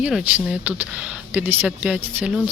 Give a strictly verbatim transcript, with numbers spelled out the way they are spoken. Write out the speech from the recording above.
Бірочний, тут п'ятдесят п'ять це льон.